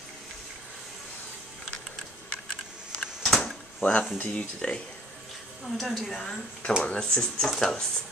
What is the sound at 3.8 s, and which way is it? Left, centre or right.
Speech, left.